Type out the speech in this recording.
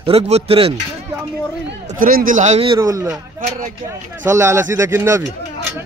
ركبوا الترند، ترند الحمير ولا صلي على سيدك النبي.